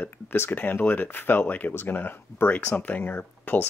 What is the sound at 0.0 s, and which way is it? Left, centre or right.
Speech, left.